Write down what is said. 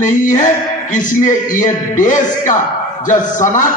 नहीं है, इसलिए ये देश का जो सनातन।